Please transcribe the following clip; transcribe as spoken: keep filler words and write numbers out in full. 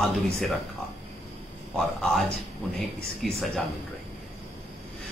बहादुरी से रखा और आज उन्हें इसकी सजा मिल रही है।